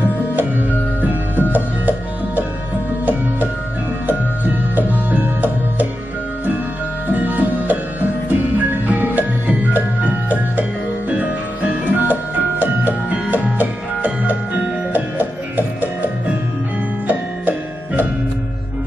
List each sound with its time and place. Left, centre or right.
0.0 s music: right
4.7 s music: right
7.1 s music: right
17.1 s music: right